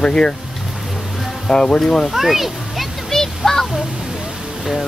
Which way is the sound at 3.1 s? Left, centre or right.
Centre.